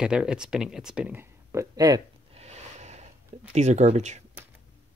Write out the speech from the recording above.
Okay, there, it's spinning, it's spinning. But these are garbage.